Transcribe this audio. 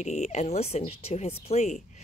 And listened to his plea.